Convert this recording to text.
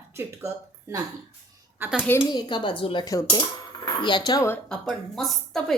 चिटकत नाही. आता हे मी एका बाजूला ठेवते. याच्यावर आपण मस्तपैकी.